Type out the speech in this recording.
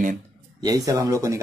यही सब हम लोग को निकाल।